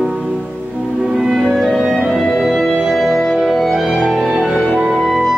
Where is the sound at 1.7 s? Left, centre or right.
Centre.